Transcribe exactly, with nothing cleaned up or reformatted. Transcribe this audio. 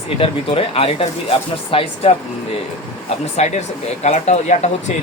এটার ভিতরে। আর এটার আপনার সাইজটা, আপনার সাইডের কালারটা ইয়াটা হচ্ছে।